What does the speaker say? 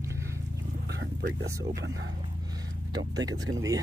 I'm trying to break this open. I don't think it's gonna be